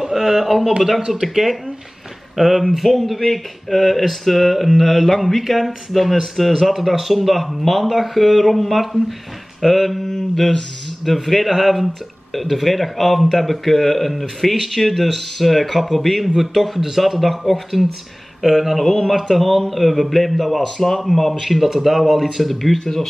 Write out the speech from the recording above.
Allemaal bedankt om te kijken. Volgende week is het een lang weekend. Dan is het zaterdag, zondag, maandag Rommelmarkten. Dus de vrijdagavond heb ik een feestje. Dus ik ga proberen voor toch de zaterdagochtend naar de Rommelmarkt te gaan. We blijven daar wel slapen, maar misschien dat er daar wel iets in de buurt is of